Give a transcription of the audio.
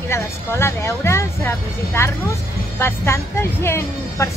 De l'escola a veure's, a visitar-los, bastanta gent per.